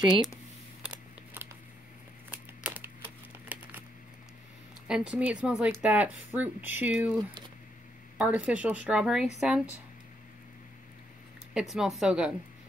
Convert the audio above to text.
Shape. And to me, it smells like that Fruit Chew artificial strawberry scent. It smells so good.